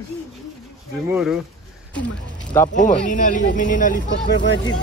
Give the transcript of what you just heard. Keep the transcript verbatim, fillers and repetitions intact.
Demorou. Da Puma. O menino ali, o menino ali ficou com vergonha de